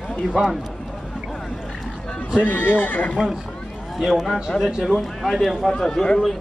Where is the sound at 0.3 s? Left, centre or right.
Centre.